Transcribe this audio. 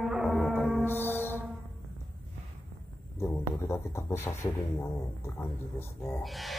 ありがたいです。でもどれだけ食べさせるんやねんって感じですね。